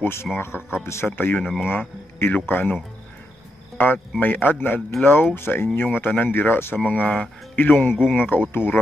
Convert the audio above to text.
Mga kakabsat tayo ng mga Ilocano. At may ad na adlaw sa inyo nga tanan dira sa mga Ilonggo nga kauturan.